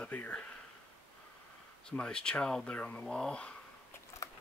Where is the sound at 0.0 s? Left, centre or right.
Left.